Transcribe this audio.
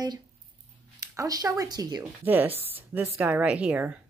I'll show it to you. This guy right here.